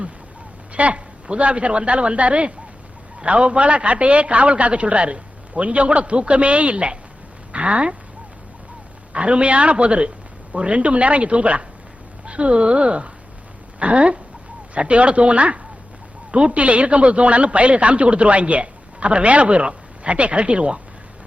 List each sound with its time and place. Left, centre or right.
0.7 s a man's voice: right
9.1 s a man's voice: right